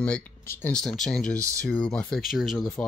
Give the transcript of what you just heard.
Make instant changes to my fixtures or the faucet.